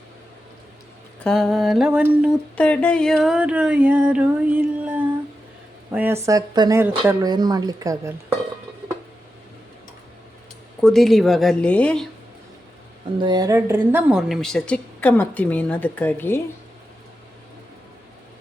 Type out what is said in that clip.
ಕಾಲವನ್ನು ತಡೆಯೋರು ಯಾರೂ ಇಲ್ಲ. ವಯಸ್ಸಾಗ್ತಾನೆ ಇರುತ್ತಲ್ವ, ಏನು ಮಾಡಲಿಕ್ಕಾಗಲ್ಲ. ಕುದಿಲಿ ಇವಾಗ ಅಲ್ಲಿ ಒಂದು 2ರಿಂದ 3 ನಿಮಿಷ. ಚಿಕ್ಕ ಮತ್ತಿ ಮೀನು, ಅದಕ್ಕಾಗಿ.